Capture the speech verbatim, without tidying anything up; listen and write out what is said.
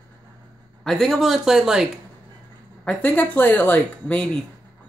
I think I've only played like, I think I played it like maybe.